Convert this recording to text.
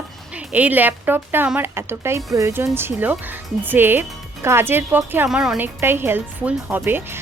এই ল্যাপটপটা আমার এতটাই প্রয়োজন ছিল যে কাজের পক্ষে আমার অনেকটাই হেল্পফুল হবে।